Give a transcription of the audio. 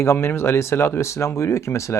Peygamberimiz Aleyhisselatü Vesselam buyuruyor ki mesela.